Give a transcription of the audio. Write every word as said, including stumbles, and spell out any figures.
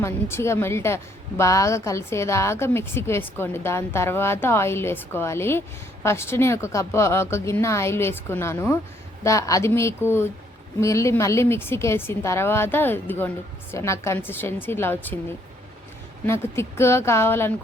మంచిగా మెల్ట్ బాగా కలిసేదాకా మిక్సీకి వేసుకోండి. దాని తర్వాత ఆయిల్ వేసుకోవాలి. ఫస్ట్ నేను ఒక కప్పు ఒక గిన్నె ఆయిల్ వేసుకున్నాను. దా అది మీకు మళ్ళీ మళ్ళీ మిక్సీకి వేసిన తర్వాత ఇదిగోండి, నాకు కన్సిస్టెన్సీ ఇలా వచ్చింది. నాకు థిక్గా కావాలనుకు.